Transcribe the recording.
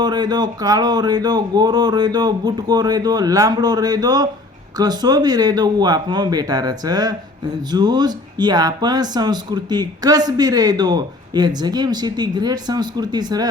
रेदो, काळो रेदो, गोरो रेदो, बुटको रेदो, लांबडो रेदो, कसो भी रेदो, वो आपणो बेटा रच। जूज ये आपण संस्कृती कस भी रेदो, ये जगेम सेती ग्रेट संस्कृती छ र।